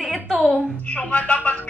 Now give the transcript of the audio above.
Ito. Siya nga dapat.